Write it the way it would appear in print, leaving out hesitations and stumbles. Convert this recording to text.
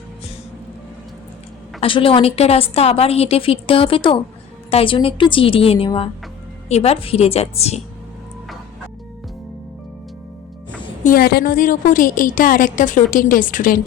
আসলে অনেকটা রাস্তা আবার হেঁটে ফিরতে হবে তো, তাই জন্য একটু জিরিয়ে নেওয়া। এবার ফিরে যাচ্ছি। ইয়ারা নদীর ওপরে এইটা আর একটা ফ্লোটিং রেস্টুরেন্ট।